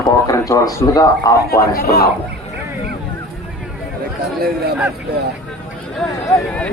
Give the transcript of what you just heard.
బహుకరించవలసిందిగా ఆహ్వానిస్తున్నాము.